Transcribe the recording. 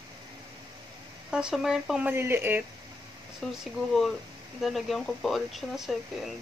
Kaso meron pang maliliit. So, siguro, lalagyan ko pa ulit siya na second.